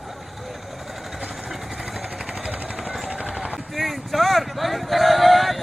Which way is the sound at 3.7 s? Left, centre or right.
Centre.